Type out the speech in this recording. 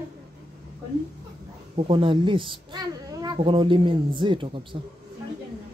Uko na lisp. Uko na ulimi nzito kabisa.